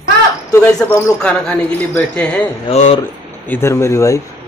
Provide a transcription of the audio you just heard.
तो गाइस अब हम लोग खाना खाने के लिए बैठे हैं और इधर मेरी वाइफ।